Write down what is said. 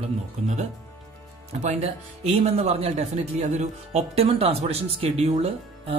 നോക്കുന്നത്. അപ്പോൾ അതിന്റെ എയിം എന്ന് പറഞ്ഞാൽ ഡെഫിനറ്റ്ലി അതൊരു optimum transportation schedule.